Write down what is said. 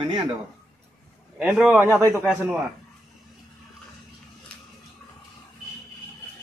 Menia do. Enreo aña tai do kaya senoa.